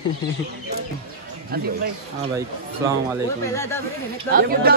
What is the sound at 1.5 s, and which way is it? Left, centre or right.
Speech, right.